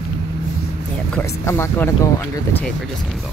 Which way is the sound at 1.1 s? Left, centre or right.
Centre.